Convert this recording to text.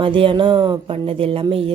மதியானம் பண்ணது எல்லாமே.